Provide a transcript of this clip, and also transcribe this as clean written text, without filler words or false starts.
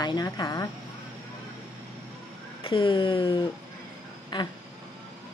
นะคะ คือ อ่ะ